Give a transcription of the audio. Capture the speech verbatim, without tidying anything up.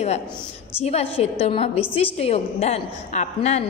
જેવા ક્ષેત્રોમાં વિશિષ્ટ યોગદાન આપનાર.